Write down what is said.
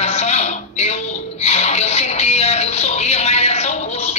Eu sentia, eu sorria, mas era só o rosto.